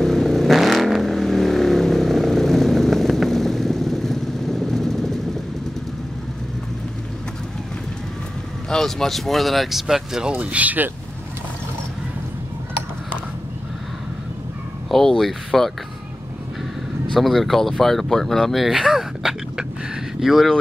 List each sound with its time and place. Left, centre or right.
0.0 s vehicle: centre
8.6 s speech: centre
10.4 s speech: right
14.9 s speech: centre
17.1 s speech: centre